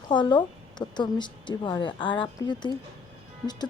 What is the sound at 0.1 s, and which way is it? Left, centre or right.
A woman's voice, centre.